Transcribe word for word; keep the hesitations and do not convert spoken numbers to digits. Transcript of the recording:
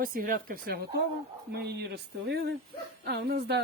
Ось і грядка вся готова, ми її розстелили. А, у нас, да,